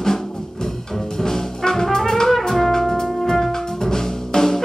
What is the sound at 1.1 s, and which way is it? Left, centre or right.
Brass instrument, centre.